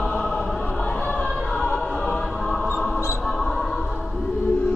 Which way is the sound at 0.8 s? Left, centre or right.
Centre.